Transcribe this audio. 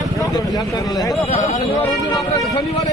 શનિવારે.